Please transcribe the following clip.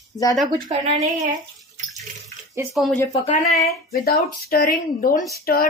ज़्यादा कुछ करना नहीं है, इसको मुझे पकाना है without stirring. Don't stir.